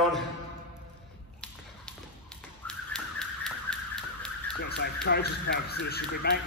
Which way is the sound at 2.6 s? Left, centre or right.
Centre.